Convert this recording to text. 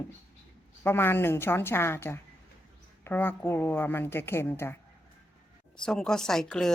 ประมาณ1ช้อนชาจ้ะ เพราะว่ากลัวมันจะเค็มจ้ะ ส้มก็ใส่เกลือ